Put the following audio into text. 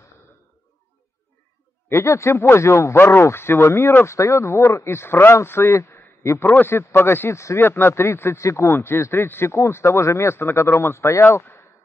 Идет симпозиум воров всего мира, встает вор из Франции и просит погасить свет на 30 секунд. Через 30 секунд с того же места, на котором он стоял,